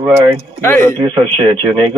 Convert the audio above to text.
Right. You're a piece of shit, you nigga.